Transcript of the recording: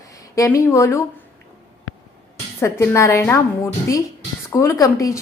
ఎంఈఓలు Satyanarayana Murthy, school committee.